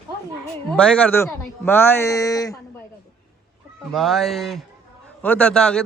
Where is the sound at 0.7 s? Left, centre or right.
Centre.